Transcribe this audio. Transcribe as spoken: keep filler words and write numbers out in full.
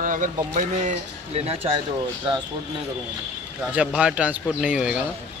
अगर बम्बई में लेना चाहे तो ट्रांसपोर्ट नहीं करूँगा मैं। अच्छा, बाहर ट्रांसपोर्ट नहीं होएगा ना?